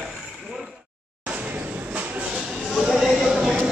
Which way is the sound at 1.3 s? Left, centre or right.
Right.